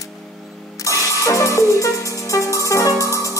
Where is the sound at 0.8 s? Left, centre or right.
Left.